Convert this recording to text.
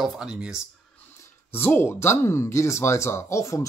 Auf Animes. So, dann geht es weiter. Auch vom